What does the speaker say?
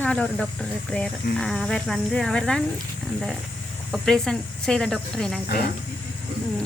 ஒரு டாக்டர் இருக்கிறார். அவர் வந்து அவர் தான் அந்த ஆப்ரேஷன் செய்த டாக்டர் எனக்கு.